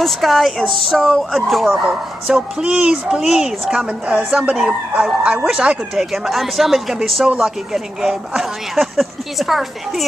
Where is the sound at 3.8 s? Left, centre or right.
Centre.